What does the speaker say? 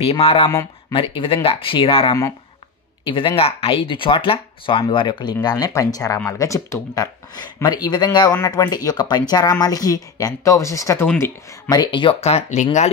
భీమారామం, మరి ఈ విధంగా క్షీరారామం, ఈ విధంగా 5 చోట్ల స్వామివారి యొక్క లింగాలనే పంచారామాలుగా చెప్తూ ఉంటారు. మరి ఈ విధంగా ఉన్నటువంటి ఈ యొక్క పంచారామాలకి ఎంతో విశిష్టత ఉంది. మరి ఈ యొక్క లింగాలు